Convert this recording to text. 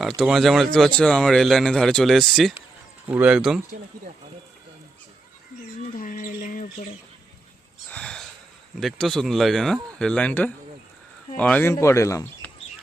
আর তোমরা যেমন দেখতে পাচ্ছ, আমরা রেল লাইনের ধারে চলে এসেছি পুরো একদম। রেল লাইনের উপরে। দেখতেও সুন্দর লাগে না রেল লাইনটা? অনেকদিন পর এলাম।